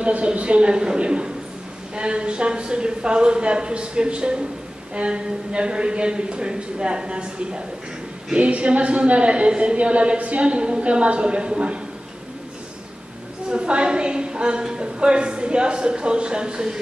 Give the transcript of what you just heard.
La solución al problema. And Shyamsundar followed that prescription and never again returned to that nasty habit. Y Syamasundar entendió la lección y nunca más volvió a fumar. So finally, of course, he also told Shyamsundar